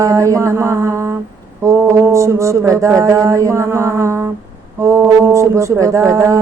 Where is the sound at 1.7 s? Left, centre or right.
Right.